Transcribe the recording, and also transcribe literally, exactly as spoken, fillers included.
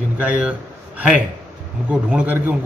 जिनका ये है उनको ढूंढ करके उनको।